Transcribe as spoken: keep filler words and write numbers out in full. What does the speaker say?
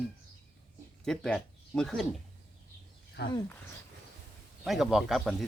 เจ็ดแปดมือขึ้น ครับ อืม ไม่ก็บอกกลับกันที่